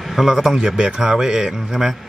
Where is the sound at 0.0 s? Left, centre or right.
Centre.